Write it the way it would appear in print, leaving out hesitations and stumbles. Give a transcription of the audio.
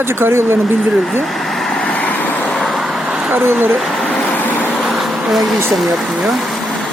Sadece karayollarına bildirildi. Karayolları herhangi bir işlem yapmıyor.